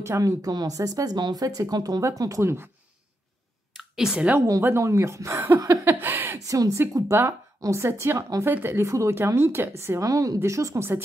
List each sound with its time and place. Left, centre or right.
0.2 s speech: right
2.0 s speech: right
2.4 s speech: right
3.9 s a woman's voice: centre
4.4 s speech: right
5.9 s speech: right
6.4 s speech: right
7.1 s speech: right
8.5 s speech: right
8.8 s speech: right
9.1 s speech: right
10.0 s speech: right